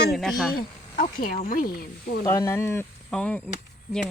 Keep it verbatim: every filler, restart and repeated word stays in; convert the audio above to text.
นะคะ เอาแขวมาเห็น ตอนนั้นน้องยัง